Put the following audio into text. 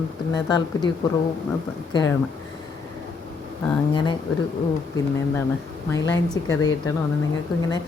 പിന്നെ താല്പര്യക്കുറവും ഒക്കെയാണ്. അങ്ങനെ ഒരു പിന്നെ എന്താണ് മൈലാഞ്ചി കഥയായിട്ടാണ് വന്നത്. നിങ്ങൾക്കിങ്ങനെ.